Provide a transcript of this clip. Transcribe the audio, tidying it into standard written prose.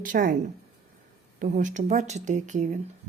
Звичайно. Того, що бачите, який він.